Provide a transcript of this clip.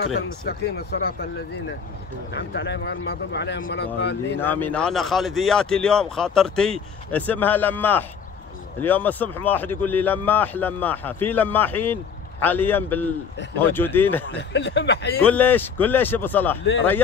المستقيم صراط الذين أنعمت عليهم غير المغضوب عليهم ولا الضالين. امين. أنا خالدياتي اليوم خاطرتي اسمها لماح. اليوم الصبح واحد يقول لي لماح لماحه، في لماحين حاليا بالموجودين. قول ليش، قول ليش أبو صلاح؟